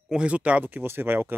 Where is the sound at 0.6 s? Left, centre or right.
Right.